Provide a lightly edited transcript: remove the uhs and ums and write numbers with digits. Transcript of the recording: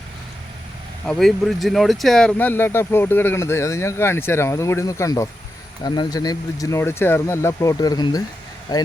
അപ്പോൾ ഈ ബ്രിഡ്ജിനോട് ചേർന്നല്ല കേട്ടോ പ്ലോട്ട് കിടക്കുന്നത്. അത് ഞാൻ കാണിച്ചു തരാം, അതും കൂടി ഒന്ന് കണ്ടോ. കാരണം എന്ന് വെച്ചിട്ടുണ്ടെങ്കിൽ ബ്രിഡ്ജിനോട് ചേർന്നല്ല പ്ലോട്ട് കിടക്കുന്നത്.